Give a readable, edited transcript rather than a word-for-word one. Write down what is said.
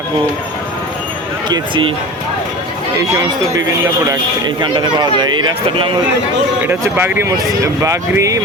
কেচি, এই সমস্ত বিভিন্ন প্রোডাক্ট এইখানটাতে পাওয়া যায়। এই রাস্তার নাম এটা হচ্ছে বাগরি।